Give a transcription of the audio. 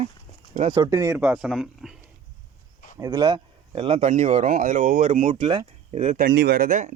இதுதான் சொட்டு நீர் பாசனம். இதில் எல்லாம் தண்ணி வரும். அதில் ஒவ்வொரு மூட்டில் இது தண்ணி வரதை.